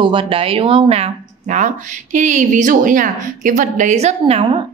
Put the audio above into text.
Đồ vật đấy, đúng không nào? Đó. Thế thì ví dụ như là cái vật đấy rất nóng.